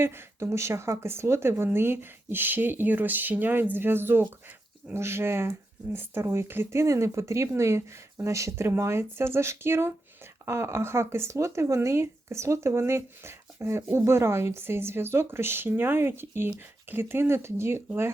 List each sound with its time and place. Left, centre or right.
0.0 s a woman's voice: right
6.8 s a woman's voice: right